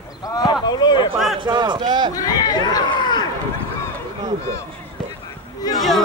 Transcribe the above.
Pauluję! Kurde.